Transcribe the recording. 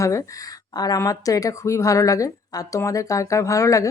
হবে। আর আমার তো এটা খুবই ভালো লাগে। আর তোমাদের কার কার ভালো লাগে?